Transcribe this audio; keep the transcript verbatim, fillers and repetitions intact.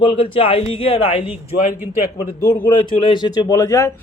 Football খেলছে I লিগে, আর I league জয়ের কিন্তু একেবারে দোরগোড়ায় চলে এসেছে বলা যায়।